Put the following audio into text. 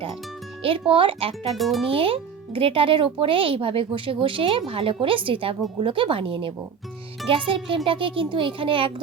এরপর একটা ডো নিয়ে গ্রেটারের ওপরে এইভাবে ঘষে ঘষে ভালো করে সীতাভোগগুলোকে বানিয়ে নেব। গ্যাসের ফ্লেমটাকে কিন্তু এখানে একদম